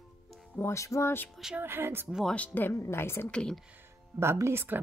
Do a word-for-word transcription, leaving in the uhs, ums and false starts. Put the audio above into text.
Wash, wash, wash your hands, wash them nice and clean. Bubbly scrub.